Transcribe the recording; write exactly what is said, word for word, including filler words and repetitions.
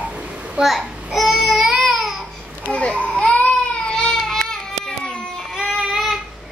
What? Hold it. It's filming.